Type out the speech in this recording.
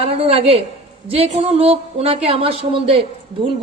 দাঁড়ানোর আগে যে কোনো লোক ওনাকে আমার সম্বন্ধে ভুল।